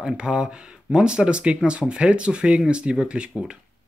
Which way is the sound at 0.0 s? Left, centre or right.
Centre.